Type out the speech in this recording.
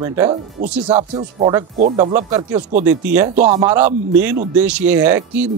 है, उस हिसाब से उस प्रोडक्ट को डेवलप करके उसको देती है। तो हमारा मेन उद्देश्य ये है कि